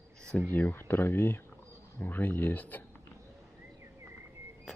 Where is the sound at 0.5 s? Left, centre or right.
Left.